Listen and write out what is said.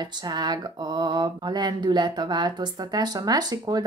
A lendület, a változtatás. A másik oldalon